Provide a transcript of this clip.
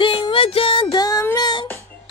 電話じゃダメ。